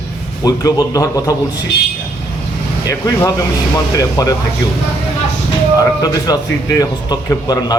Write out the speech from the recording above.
ঐক্যবদ্ধ হওয়ার কথা বলছি। একইভাবে আমি সীমান্তের এপারে থেকেও আর একটা দেশের রাজনীতিতে হস্তক্ষেপ করা না।